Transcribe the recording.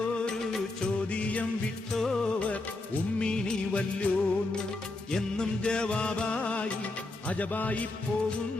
ഒരു ചോദ്യം വിട്ടോവർ ഉമ്മിണി വല്യോന്ന് എന്നും ജവാബായി അജബായി പോകുന്നു.